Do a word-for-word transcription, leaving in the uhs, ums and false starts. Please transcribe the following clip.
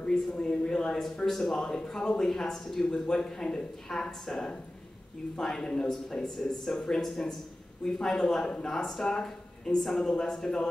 Recently and realized, first of all, it probably has to do with what kind of taxa you find in those places. So for instance, we find a lot of nostoc in some of the less developed